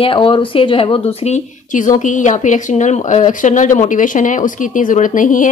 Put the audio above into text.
है और उसे जो है वो दूसरी चीज़ों की या फिर एक्सटर्नल जो मोटिवेशन है उसकी इतनी ज़रूरत नहीं है।